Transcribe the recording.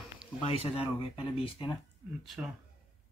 22,000 हो गए, पहले 20 थे ना। अच्छा।